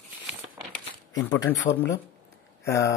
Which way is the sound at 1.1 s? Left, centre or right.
Centre.